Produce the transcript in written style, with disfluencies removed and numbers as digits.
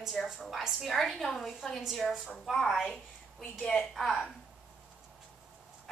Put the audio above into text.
0 for y. So we already know when we plug in 0 for y, we get,